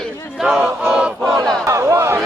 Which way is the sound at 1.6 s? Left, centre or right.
Right.